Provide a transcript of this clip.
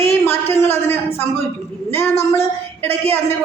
മാറ്റങ്ങൾ അതിന് സംഭവിക്കും. പിന്നെ നമ്മൾ ഇടയ്ക്ക് അതിനെ.